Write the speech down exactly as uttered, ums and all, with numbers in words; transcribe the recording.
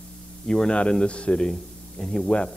You are not in this city. And he wept.